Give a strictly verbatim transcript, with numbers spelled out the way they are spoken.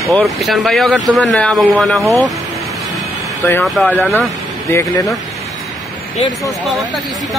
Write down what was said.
और किसान भाई अगर तुम्हें नया मंगवाना हो तो यहाँ पे आ जाना, देख लेना। डेढ़ सौ पावर तक इसी।